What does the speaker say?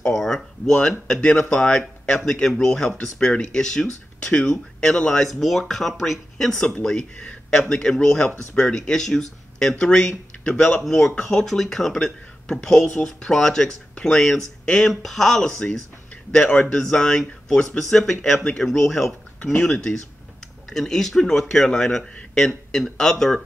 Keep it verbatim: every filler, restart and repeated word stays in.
Are one, identify ethnic and rural health disparity issues. Two, analyze more comprehensively ethnic and rural health disparity issues. And three, develop more culturally competent proposals, projects, plans, and policies that are designed for specific ethnic and rural health communities in Eastern North Carolina and in other